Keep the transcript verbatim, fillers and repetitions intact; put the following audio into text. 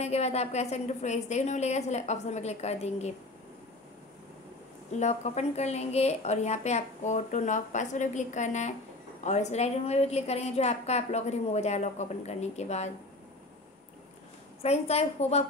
के बाद आपको ऐसा इंटरफेस देखने को मिलेगा, सेलेक्ट ऑप्शन में क्लिक कर देंगे, लॉक ओपन कर लेंगे और यहाँ पे आपको turn off password पर क्लिक करना है और इस राइट में भी क्लिक करेंगे जो आपका app lock remove हो जाएगा लॉक ओपन करने के बाद। Friends, I hope आप।